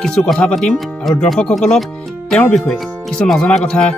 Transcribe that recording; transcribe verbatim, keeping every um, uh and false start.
কিছু কথা পাতিম আৰু দৰ্শকসকলক তেওঁৰ বিষয়ে কিছু নজনা কথা।